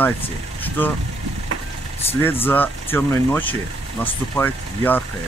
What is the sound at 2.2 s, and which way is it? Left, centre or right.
Speech, centre.